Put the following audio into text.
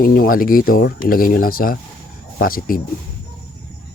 Inyong alligator, ilagay nyo lang sa positive.